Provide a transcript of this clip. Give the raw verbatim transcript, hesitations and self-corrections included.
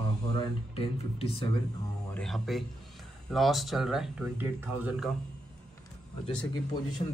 हो रहा है ten fifty seven और यहाँ पे लॉस चल रहा है twenty eight thousand का। और जैसे कि पोजीशन।